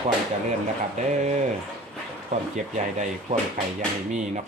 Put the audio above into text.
ความเจริญนะครับเด้อ ความเจ็บอย่าให้ได้ความไข้อย่าให้มีเนาะ